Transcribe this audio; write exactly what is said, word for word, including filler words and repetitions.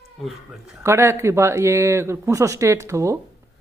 उस पर था। कड़े की बात, ये कौन सो स्टेट था वो?